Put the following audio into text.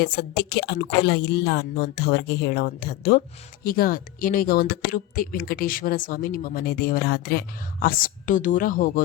ಸದ್ಯಕ್ಕೆ ಅನುಕೂಲ ಇಲ್ಲ ಅನ್ನುವಂಥವ್ರಿಗೆ ಹೇಳೋವಂಥದ್ದು. ಈಗ ಏನು, ಈಗ ಒಂದು ತಿರುಪತಿ ವೆಂಕಟೇಶ್ವರ ಸ್ವಾಮಿ ನಿಮ್ಮ ಮನೆ ದೇವರಾದರೆ ಅಷ್ಟು ದೂರ ಹೋಗೋದು.